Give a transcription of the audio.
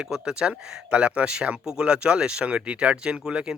করতে চান তাহলে আপনার শ্যাম্পুগুলো জল এর সঙ্গে ডিটারজেন্টগুলো কিন্তু।